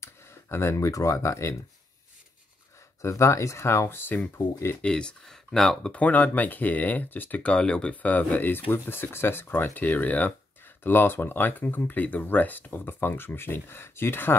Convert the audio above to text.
And then we'd write that in. So that is how simple it is. Now, the point I'd make here, just to go a little bit further, is with the success criteria, the last one, I can complete the rest of the function machine. So you'd have